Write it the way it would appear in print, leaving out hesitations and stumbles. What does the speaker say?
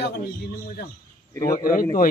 बिदिनो मोजां।